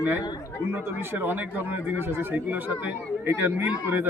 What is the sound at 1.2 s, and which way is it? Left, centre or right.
Speech, right.